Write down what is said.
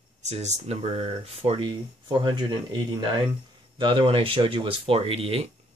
This is number 489. The other one I showed you was 488.